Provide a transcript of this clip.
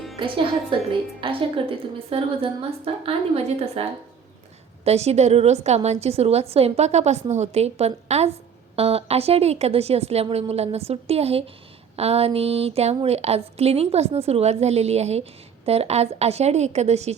कसे आहात सगळे? आशा करते तुम्ही सर्वजण मस्त आणि मजेत असाल. तशी दररोज कामांची सुरुवात स्वयंपाकापासून होते, पण आज आषाढी एकादशी असल्यामुळे मुलांना सुट्टी आहे आणि त्यामुळे आज क्लिनिंगपासून सुरुवात झालेली आहे. तर आज आषाढी एकादशी.